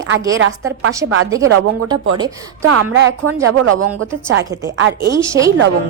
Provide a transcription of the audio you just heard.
আগে রাস্তার পাশে বাঁদিকে লবঙ্গটা পড়ে। তো আমরা এখন যাব লবঙ্গতে চা খেতে। আর এই সেই লবঙ্গ।